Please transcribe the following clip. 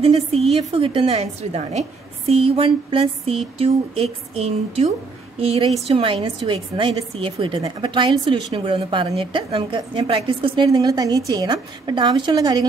ഇതിന്റെ CF കിട്ടുന്ന answer ഇതാണ്: c1 plus c2 x into e raise to minus 2x എന്നാണ് ഇതിന്റെ CF കിട്ടുന്നത്. അപ്പോൾ ട്രയൽ സൊല്യൂഷനും കൂടെ ഒന്ന് പറഞ്ഞിട്ട് നമുക്ക്, ഞാൻ പ്രാക്ടീസ് ക്വസ്റ്റിനായിട്ട് നിങ്ങൾ തനിയെ ചെയ്യണം, ബട്ട് ആവശ്യമുള്ള കാര്യങ്ങൾ.